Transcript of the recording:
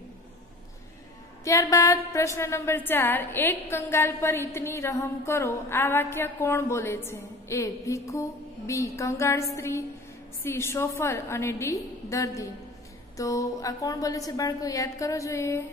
ત્યારબાદ પ્રશ્ન નંબર 4, એક કંગાલ પર ઇતની રહમ કરો, આ વાક્ય કોણ બોલે છે? એ ભીખુ, બી કંગાળ સ્ત્રી, સી શોફર અને ડી દર્દી. તો આ કોણ બોલે છે બાળકો, યાદ કરો જોઈએ.